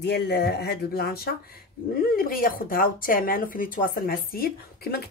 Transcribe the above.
ديال هاد ال plancha، اللي بغى ياخذها والثمن وفين يتواصل مع السيد. كما.